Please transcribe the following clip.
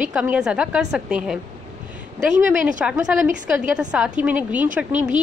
कम या ज़्यादा कर सकते हैं। दही में मैंने चाट मसाला मिक्स कर दिया था, साथ ही मैंने ग्रीन चटनी भी।